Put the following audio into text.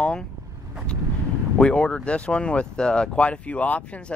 We ordered this one with quite a few options.